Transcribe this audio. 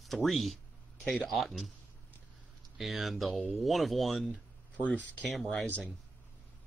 3, Cade Otton. And the 1 of 1 proof Cam Rising.